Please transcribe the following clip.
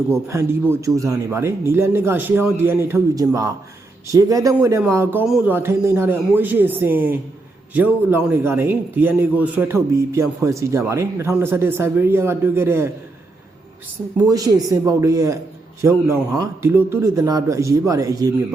ကိုဖန်တီးဖို့ကြိုးစားနေပါတယ်။နည်းလမ်းနှစ်ကရှေးဟောင်း DNA ထုတ်ယူခြင်းပါ။ရေခဲတုံးငွေထဲမှာကောင်းမွန်စွာထိန်းသိမ်းထားတဲ့အမွေးရှည်ဆင်ရုပ်အလောင်းတွေကနေ DNA ကိုဆွဲထုတ်ပြီးပြန်ဖွဲ့စည်းကြပါတယ်။2021ဆိုက်ဘေးရီးယားကတွေ့ခဲ့တဲ့မွေးရှည်ဆင်ပေါက်တွေရဲ့ရုပ်အလောင်းဟာဒီလိုသုတေသနအတွက်အရေးပါတဲ့အရင်းမြစ်။